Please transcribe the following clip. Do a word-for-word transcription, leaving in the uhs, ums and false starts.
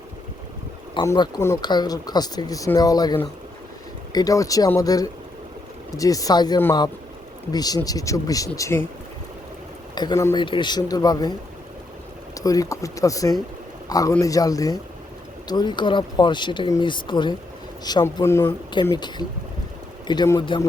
আমরা কোনো কারোর কাছ থেকে কিছু নেওয়া লাগে না। এটা হচ্ছে আমাদের যে সাইজের মাপ, বিশ ইঞ্চি, চব্বিশ ইঞ্চি। এখন আমরা এটাকে সুন্দরভাবে তৈরি করতেছি আগুনে জাল দিয়ে। তৈরি করার পর সেটাকে মিক্স করে সম্পূর্ণ কেমিক্যাল এটার মধ্যে আমরা।